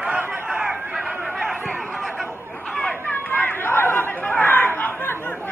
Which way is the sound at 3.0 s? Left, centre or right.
Left.